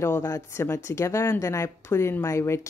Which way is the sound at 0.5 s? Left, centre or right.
Left.